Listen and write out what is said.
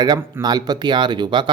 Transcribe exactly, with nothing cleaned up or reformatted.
പഴം നാൽപ്പത്തിയാറ് രൂപ.